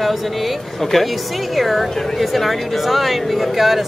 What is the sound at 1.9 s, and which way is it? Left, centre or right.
Speech, centre.